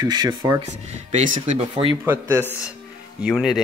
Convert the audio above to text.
Two shift forks. Basically, before you put this unit